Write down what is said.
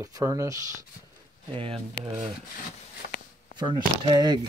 The furnace and furnace tag.